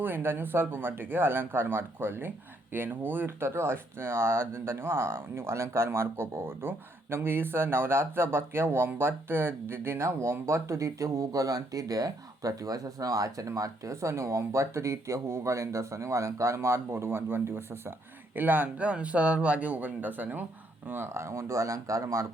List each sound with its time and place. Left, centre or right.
0.0 s speech: right
18.3 s speech: right